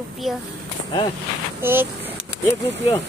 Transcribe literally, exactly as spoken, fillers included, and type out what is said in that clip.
રૂપિયો. હે? એક. એક રૂપિયો.